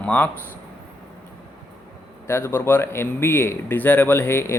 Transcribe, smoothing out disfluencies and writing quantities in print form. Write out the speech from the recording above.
Marks. त्याचबरोबर MBA desirable हे.